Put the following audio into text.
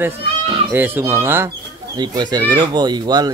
Su mamá y pues el grupo igual.